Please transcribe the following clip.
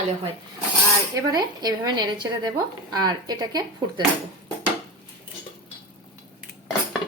ভালো হয়। আর এবারে এভাবে নেড়ে চেড়ে দেবো আর এটাকে ফুটতে দেবো।